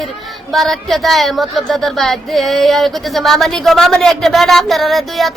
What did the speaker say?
বারাকটা দেয় মতলব দাদার বাইর দিয়ে কইতেছে মামানি গো মামানি একটা বেড়া আপনারা দুই হাতে।